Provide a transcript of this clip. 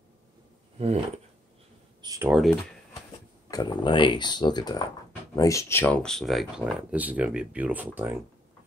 Started. Got a nice, look at that. Nice chunks of eggplant. This is going to be a beautiful thing.